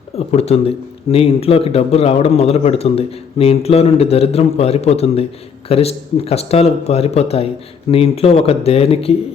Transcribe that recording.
పుడుతుంది. నీ ఇంట్లోకి డబ్బు రావడం మొదలు పెడుతుంది. నీ ఇంట్లో నుండి దరిద్రం పారిపోతుంది. కష్టాలు పారిపోతాయి. నీ ఇంట్లో ఒక దేనికి.